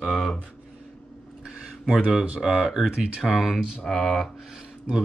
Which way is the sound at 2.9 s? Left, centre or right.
Right.